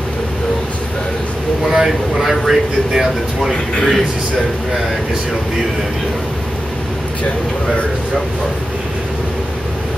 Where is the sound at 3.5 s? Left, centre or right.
Left.